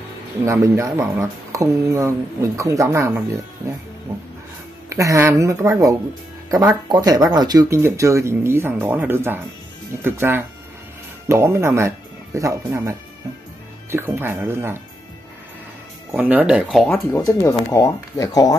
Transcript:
Là mình đã bảo là không, mình không dám làm việc nhé. Cái hàn mà các bác bảo, các bác có thể bác nào chưa kinh nghiệm chơi thì nghĩ rằng đó là đơn giản, nhưng thực ra đó mới là mệt, cái thợ mới là mệt chứ không phải là đơn giản. Còn nếu để khó thì có rất nhiều dòng khó, để khó.